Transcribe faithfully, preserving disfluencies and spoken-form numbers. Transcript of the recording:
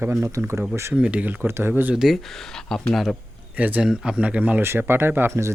আবার নতুন করে অবশ্যই মেডিকেল করতে হবে যদি আপনার এজেন্ট আপনাকে মালয়েশিয়া পাঠায় বা আপনি যদি।